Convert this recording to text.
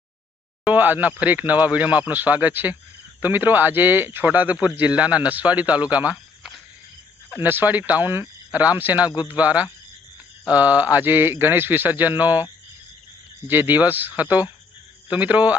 આજના ફરી એક નવા વિડીયોમાં આપનું સ્વાગત છે. તો મિત્રો, આજે છોટાઉદેપુર જિલ્લાના નસવાડી તાલુકામાં નસવાડી ટાઉન રામસેના ગ્રુપ દ્વારા આજે ગણેશ વિસર્જનનો જે દિવસ હતો. તો મિત્રો.